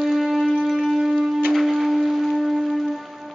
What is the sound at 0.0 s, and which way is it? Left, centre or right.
Shofar, centre.